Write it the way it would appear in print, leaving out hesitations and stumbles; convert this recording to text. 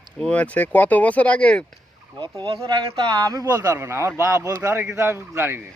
ও আচ্ছা, কত বছর আগে? কত বছর আগে তা আমি বলতে পারবো না, আমার বাপ বলতে পারে কি তা আমি জানি না।